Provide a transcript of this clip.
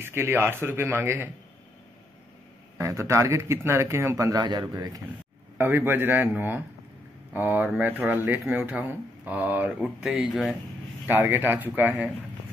इसके लिए 800 रुपये मांगे हैं। तो टारगेट कितना रखे हम, 15,000 रुपये रखे हैं। अभी बज रहा है 9 और मैं थोड़ा लेट में उठा हूँ और उठते ही जो है टारगेट आ चुका है।